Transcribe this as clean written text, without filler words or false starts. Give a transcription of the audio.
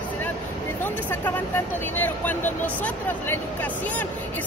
¿De dónde sacaban tanto dinero? Cuando nosotros, la educación